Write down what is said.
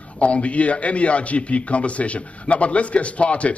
On the NERGP conversation. Now, but let's get started.